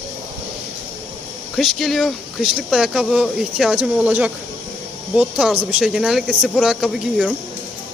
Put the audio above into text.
Kış geliyor. Kışlık da ayakkabı ihtiyacım olacak. Bot tarzı bir şey. Genellikle spor ayakkabı giyiyorum.